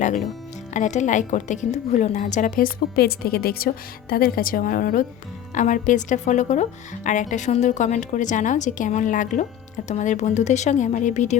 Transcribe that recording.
লাগলো। আর একটা লাইক করতে কিন্তু ভুলো না। যারা ফেসবুক পেজ থেকে দেখছো তাদের কাছে আমার অনুরোধ, আমার পেজটা ফলো করো আর একটা সুন্দর কমেন্ট করে জানাও যে কেমন লাগলো। আর তোমাদের বন্ধুদের সঙ্গে আমার এই ভিডিও।